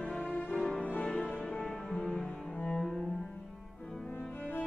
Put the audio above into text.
(no speech)